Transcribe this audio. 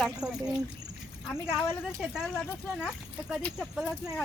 दाखवते. आम्ही गावाला जर शेताला जात असलो ना, तर कधीच चप्पलच नाही.